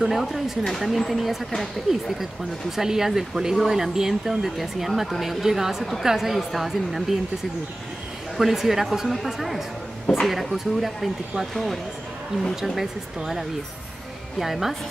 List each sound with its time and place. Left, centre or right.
0.1 s speech: centre
8.4 s speech: centre
10.1 s speech: centre
10.4 s speech: centre